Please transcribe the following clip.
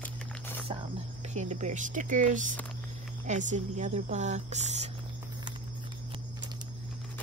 Some Panda Bear stickers, as in the other box.